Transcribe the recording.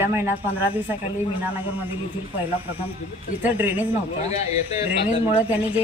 या महिन्यात 15 दिवसाखाली मीनानगरमधील येथील पहिला प्रथम इथं ड्रेनेज नव्हतं. ड्रेनेजमुळे त्यांनी जे